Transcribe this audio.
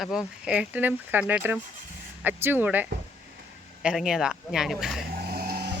അപ്പം ഏട്ടനും കണ്ണേട്ടനും അച്ചും കൂടെ ഇറങ്ങിയതാ ഞാനും.